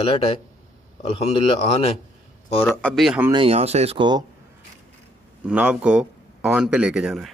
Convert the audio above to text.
Light है अल्हम्दुलिल्लाह on है। और अभी हमने यहाँ से इसको नॉब को ऑन पे लेके जाना है।